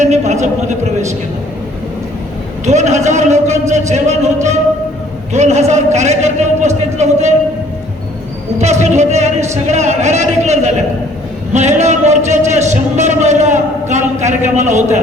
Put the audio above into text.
त्यांनी भाजपमध्ये प्रवेश केला. 2000 लोकांचं जेवण होतं, 2000 कार्यकर्ते उपस्थित होते आणि सगळ्या आघाड्या डिक्लेअर झाल्या. महिला मोर्चाच्या 100 महिला काल कार्यक्रमाला होत्या.